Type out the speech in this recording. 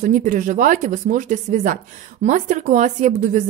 Не переживайте, вы сможете связать. В мастер-классе я буду вязать.